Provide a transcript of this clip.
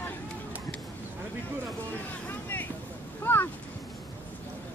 Come on.